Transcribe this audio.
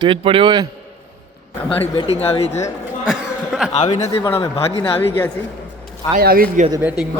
તેજ પડ્યો હે. અમારી બેટિંગ આવી છે, આવી નથી પણ અમે ભાગીને આવી ગયા છીએ. આ આવી જ ગયો છે બેટિંગમાં.